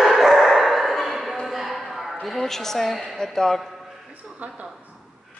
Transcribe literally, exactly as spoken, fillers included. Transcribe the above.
You hear what she's saying? That dog. I saw hot dogs.